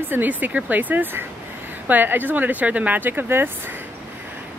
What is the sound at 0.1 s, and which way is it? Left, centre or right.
Speech, right.